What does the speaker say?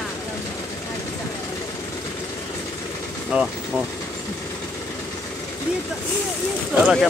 哦哦。来了。